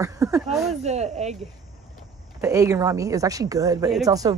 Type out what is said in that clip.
How was the egg? The egg and raw meat is actually good, but it's also